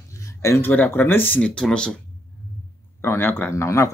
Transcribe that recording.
Ɛno nti ɔde akwadaa no asi ne to no so. Ɛna ɔne akwadaa no nam na.